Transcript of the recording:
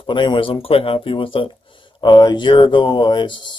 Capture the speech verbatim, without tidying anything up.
But anyways, I'm quite happy with it. Uh, a year ago, I